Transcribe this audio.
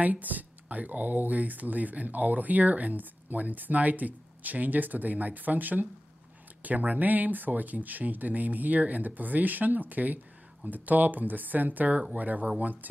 Night, I always leave an auto here, and when it's night, it changes to the night function. Camera name, so I can change the name here and the position, okay, on the top, on the center, whatever I want.